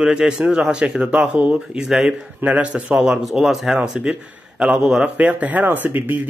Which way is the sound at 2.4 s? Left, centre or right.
Right.